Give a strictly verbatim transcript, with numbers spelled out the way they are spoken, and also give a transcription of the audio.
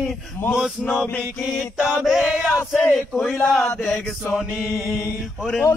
মসনবী কিতাবে আছে কইলা দেখছনি। ওরে।